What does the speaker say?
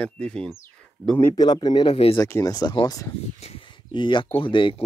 Divino. Dormi pela primeira vez aqui nessa roça e acordei com